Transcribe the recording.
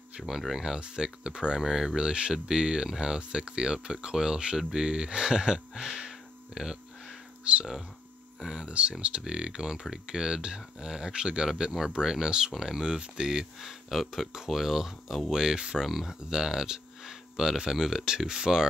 If you're wondering how thick the primary really should be and how thick the output coil should be. Yeah, so this seems to be going pretty good. I actually got a bit more brightness when I moved the output coil away from that, but if I move it too far,